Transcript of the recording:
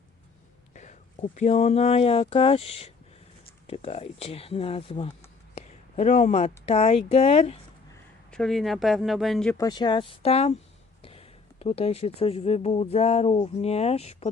Kupiona jakaś. Czekajcie, nazwa. Roma Tiger, czyli na pewno będzie pasiasta. Tutaj się coś wybudza również.